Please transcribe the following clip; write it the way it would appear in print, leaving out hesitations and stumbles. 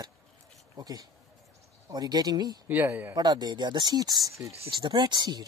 Okay. Are you getting me? Yeah. What are they? They are the seeds. Seeds. It's the bread seed.